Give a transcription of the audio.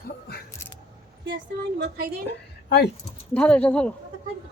কি আসতে পারিনি, মা খাই দেয়নি। ধরো, এটা ধরো।